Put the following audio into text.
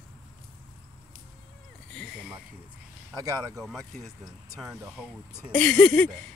Look at my kids. I gotta go. My kids done turned the whole tent. Look at that.